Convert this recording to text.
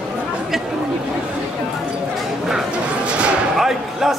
Ein klasse.